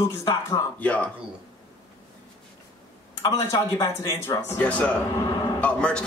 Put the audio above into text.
Lucas.com. Yeah. I'm gonna let y'all get back to the intro. Yes, sir. Merch.